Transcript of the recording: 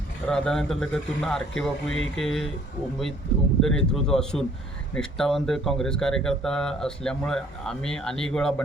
राधानगरी तालुक्यातून RK बापू हे एक उमदं नेतृत्व असून निष्ठावंत काँग्रेस कार्यकर्ता असल्यामुळे आम्ही अनेक वेळा.